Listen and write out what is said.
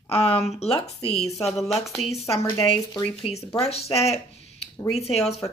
Luxie. So the Luxie Summer Days 3-piece brush set retails for